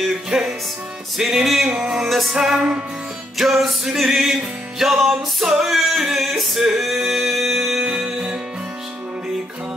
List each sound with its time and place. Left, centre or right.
0.3 s music: centre
1.7 s music: centre
2.0 s music: centre
2.3 s music: centre
3.3 s music: centre
7.8 s music: centre